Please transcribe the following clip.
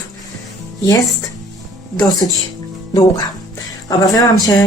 Jest dosyć długa. Obawiałam się,